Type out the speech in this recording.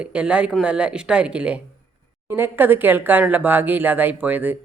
എല്ലാവർക്കും നല്ല ഇഷ്ടമായിരിക്കില്ലേ? നിനക്കത് കേൾക്കാനുള്ള ഭാഗ്യമില്ലാതായി പോയത്.